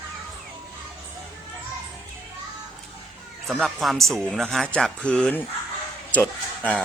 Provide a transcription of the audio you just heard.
สำหรับความสูงนะคะจากพื้น จด